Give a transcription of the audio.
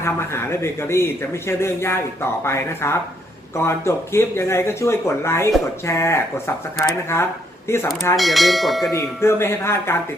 ทำอาหารและเบเกอรี่จะไม่ใช่เรื่องยากอีกต่อไปนะครับ ก่อนจบคลิปยังไงก็ช่วยกดไลค์ กดแชร์ กด Subscribe นะครับ ที่สำคัญอย่าลืมกดกระดิ่งเพื่อไม่ให้พลาดการติด